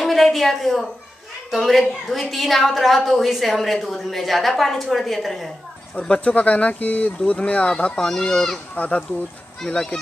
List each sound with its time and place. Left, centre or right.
0.0 s a sound: centre
1.5 s a woman's voice: centre
5.9 s speech: centre
8.7 s speech: left
9.6 s speech: centre